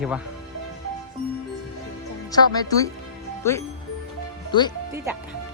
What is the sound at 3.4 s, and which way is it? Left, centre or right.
Speech, centre.